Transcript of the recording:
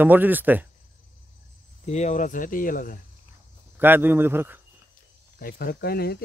समोर जे दिसतंय ते आवराचं आहे, ते येलाच आहे. काय दोन्हीमध्ये फरक? काही फरक काय नाही. ते.